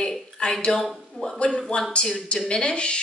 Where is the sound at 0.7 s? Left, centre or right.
Centre.